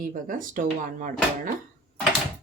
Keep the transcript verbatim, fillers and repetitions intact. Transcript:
ಇವಾಗ stove on ಮಾಡ್ಕೊಳ್ಳೋಣ.